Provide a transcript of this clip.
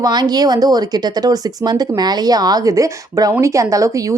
வாங்கியே வந்து ஒரு கிட்டத்தட்ட ஒரு 6 மந்த்துக்கு மேலேயே ஆகுது. ப்ரௌனிக்கு அந்த அளவுக்கு யூஸ்.